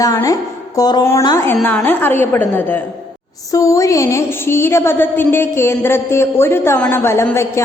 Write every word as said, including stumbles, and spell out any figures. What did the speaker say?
Corona എന്നാണ് അറിയപ്പെടുന്നത്. സൂര്യന് ക്ഷീരപഥത്തിന്റെ കേന്ദ്രത്തെ ഒരു തവണ വലം വയ്ക്കാൻ.